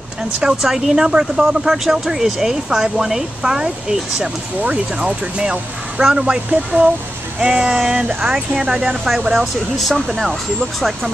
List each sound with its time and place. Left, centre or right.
0.4 s a woman's voice: centre
9.8 s speech: centre